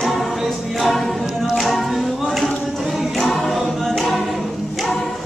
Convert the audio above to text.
Raise me up and went on to another day you called my name.